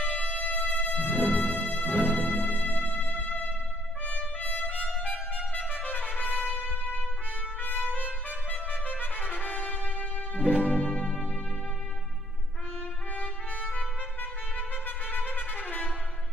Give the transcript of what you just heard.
(no speech)